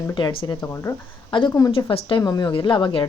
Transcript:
ಅಂದ್ಬಿಟ್ಟು ಎರಡು ಸೀರೆ ತೊಗೊಂಡ್ರು. ಅದಕ್ಕೂ ಮುಂಚೆ first time mummy ಹೋಗಿದ್ರಲ್ಲ, ಅವಾಗ ಎರಡು.